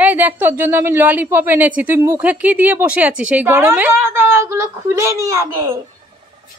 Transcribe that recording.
এই দেখ, তোর জন্য আমি ললিপপ এনেছি, তুই মুখে কি দিয়ে বসে আছিস এই গরমে? দাঁড়া, ওগুলো খুলে নি আগে।